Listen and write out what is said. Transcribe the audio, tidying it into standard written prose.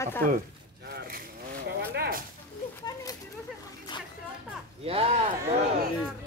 Apa? Lupa nih, virus yang menginfeksi otak. Ya.